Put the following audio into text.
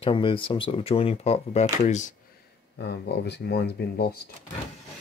Come with some sort of joining part for batteries, but obviously mine's been lost.